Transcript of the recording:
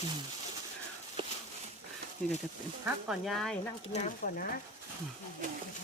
นี่ก็จะเป็น พักก่อนยายนั่งกินน้ำก่อนนะ